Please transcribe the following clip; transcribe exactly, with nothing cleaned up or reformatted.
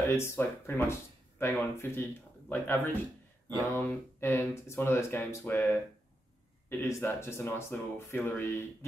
It's like pretty much bang on fifty, like average. Yeah. Um, and it's one of those games where it is that just a nice little fillery.